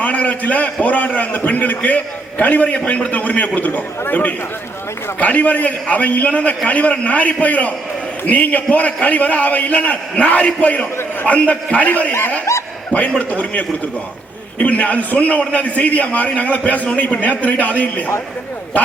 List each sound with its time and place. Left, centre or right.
0.0 s a man's voice: left
12.5 s speech: left
12.9 s a man's voice: left